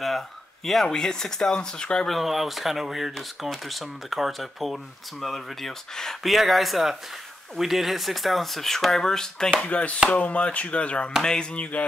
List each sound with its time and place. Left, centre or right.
0.7 s speech: centre
2.0 s speech: centre
9.6 s speech: left